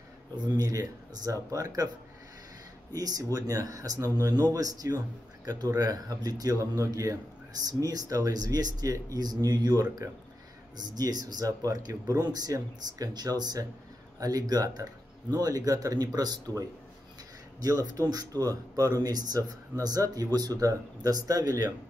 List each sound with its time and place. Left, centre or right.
0.6 s speech: right
2.9 s speech: right
12.2 s speech: right